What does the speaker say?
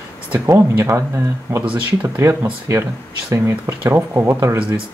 Стекло минеральное, водозащита 3 атмосферы. Часы имеют маркировку Water Resist.